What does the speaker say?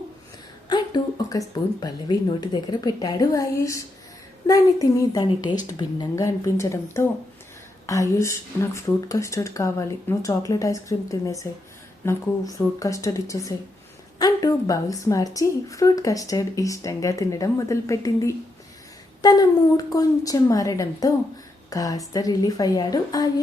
అంటూ ఒక స్పూన్ పల్లవి నోటి దగ్గర పెట్టాడు ఆయుష్. దాన్ని తిని దాని టేస్ట్ భిన్నంగా అనిపించడంతో, ఆయుష్, నాకు ఫ్రూట్ కస్టర్డ్ కావాలి, నువ్వు chocolate ice cream తినేసాయి, నాకు ఫ్రూట్ కస్టర్డ్ ఇచ్చేసాయి అంటూ బౌల్స్ మార్చి ఫ్రూట్ కస్టర్డ్ ఇష్టంగా తినడం మొదలుపెట్టింది. తన మూడ్ కొంచెం మారడంతో కాస్త రిలీఫ్ అయ్యాడు ఆయుష్.